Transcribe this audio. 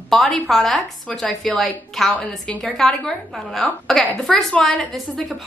Body products, which I feel like count in the skincare category. I don't know. Okay, the first one, this is the